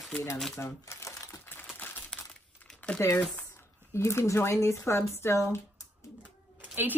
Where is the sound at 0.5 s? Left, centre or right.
Left.